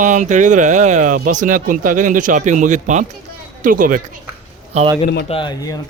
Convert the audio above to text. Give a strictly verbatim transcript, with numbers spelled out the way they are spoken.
ಅಂತ ಹೇಳಿದ್ರೆ ಬಸ್ನ್ಯಾಗ ಕುಂತಾಗ ನಿಮ್ಮದು ಶಾಪಿಂಗ್ ಮುಗೀತಪ್ಪ ಅಂತ ತಿಳ್ಕೊಬೇಕು. ಆವಾಗಿನ ಮಟ್ಟ ಏನು.